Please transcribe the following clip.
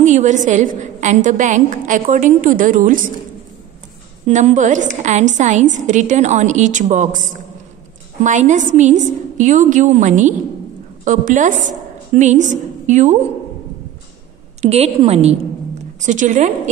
Yourself and the bank according to the rules, numbers and signs written on each box. Minus means you give money. A plus means you get money. So children,